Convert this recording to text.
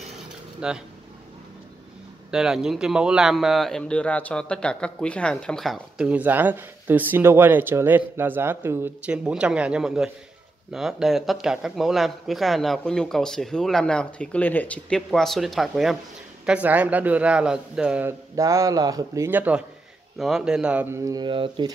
Đây. Đây là những cái mẫu lam em đưa ra cho tất cả các quý khách hàng tham khảo, từ giá từ Sindoway này trở lên là giá từ trên 400 ngàn nha mọi người. Đó, đây là tất cả các mẫu lam. Quý khách hàng nào có nhu cầu sở hữu lam nào thì cứ liên hệ trực tiếp qua số điện thoại của em. Các giá em đã đưa ra là đã là hợp lý nhất rồi. Đó, nên là tùy.